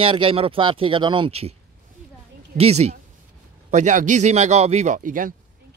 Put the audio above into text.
Nyergej, mert ott vár téged a Nomcsi. Gizi. Vagy a Gizi meg a Viva, igen.